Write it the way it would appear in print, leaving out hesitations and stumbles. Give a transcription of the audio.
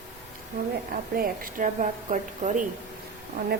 હવે આપણે એક્સ્ટ્રા ભાગ કટ કરી અને